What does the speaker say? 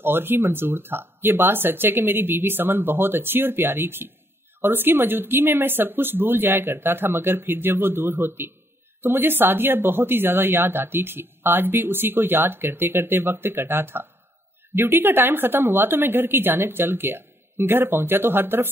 और ही मंजूर था। ये बात सच है कि मेरी बीवी समन बहुत अच्छी और प्यारी थी और उसकी मौजूदगी में मैं सब कुछ भूल जाया करता था, मगर फिर जब वो दूर होती तो मुझे सादिया बहुत ही ज़्यादा याद आती थी। आज भी उसी को याद करते करते वक्त कटा था। ड्यूटी का टाइम ख़त्म हुआ तो मैं घर की जानिब चल गया। घर पहुंचा तो हर तरफ।